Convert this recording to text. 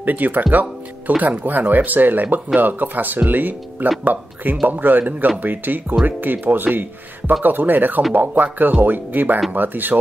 Để chịu phạt góc, thủ thành của Hà Nội FC lại bất ngờ có pha xử lý lập bập khiến bóng rơi đến gần vị trí của Ricky Poggi và cầu thủ này đã không bỏ qua cơ hội ghi bàn mở tỷ số.